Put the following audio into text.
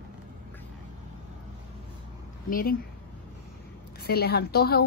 Miren, se les antoja.